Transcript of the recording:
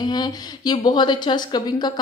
हैं। ये बहुत अच्छा स्क्रबिंग का।